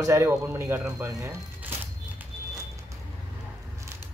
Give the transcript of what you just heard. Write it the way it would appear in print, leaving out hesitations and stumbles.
Sorry open பண்ணி காட்டுறேன் பாருங்கள்.